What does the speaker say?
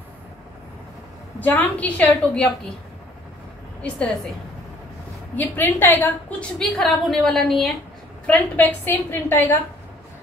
जाम की शर्ट होगी आपकी इस तरह से, ये प्रिंट आएगा, कुछ भी खराब होने वाला नहीं है। Front back same print आएगा।